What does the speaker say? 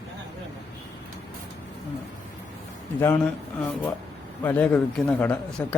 ഇതാണ് വലയൊക്കെ വിൽക്കുന്ന കട.